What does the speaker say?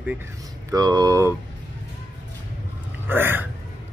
तो।